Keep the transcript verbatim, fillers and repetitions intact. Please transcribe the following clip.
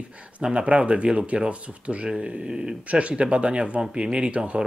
Znam naprawdę wielu kierowców, którzy przeszli te badania w WOMP-ie, mieli tą chorobę.